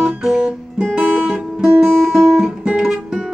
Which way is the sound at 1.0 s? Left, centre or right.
Right.